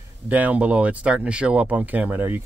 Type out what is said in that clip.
down below. It's starting to show up on camera there. You